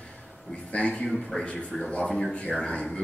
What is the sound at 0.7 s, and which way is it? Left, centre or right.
Speech, left.